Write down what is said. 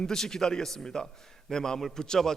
반드시 기다리겠습니다. 내 마음을 붙잡아.